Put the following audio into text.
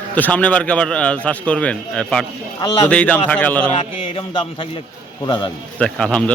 তো সামনে বার কি আবার চাষ করবেন পাট? আল্লাহ যদি এই দাম থাকে আল্লাহর রহমতে। এরকম দাম থাকলে করা যাবে। দেখ, আলহামদুলিল্লাহ।